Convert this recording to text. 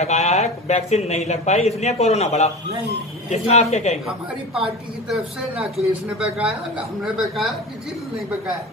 बहकाया है, वैक्सीन नहीं लग पाई इसलिए कोरोना बढ़ा। नहीं, इसमें आप क्या कहेंगे? हमारी पार्टी की तरफ से ना अखिलेश ने बहकाया, ना हमने बहकाया, किसी ने नहीं बहकाया।